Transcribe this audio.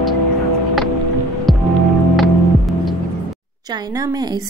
China में इस।